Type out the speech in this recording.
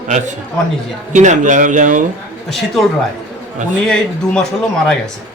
আচ্ছা। আমার নিজের। কি নাম জানাবো? শীতল রায়। উনি এই 2 মাস হলো মারা গেছে।